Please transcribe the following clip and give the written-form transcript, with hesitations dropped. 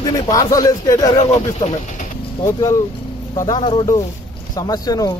దీన్ని పార్సల్ వేసి కేటీఆర్ గారు పంపిస్తాం మేము. పోతుగల్ ప్రధాన రోడ్డు సమస్యను.